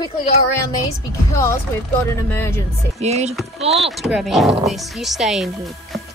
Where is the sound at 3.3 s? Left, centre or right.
Centre.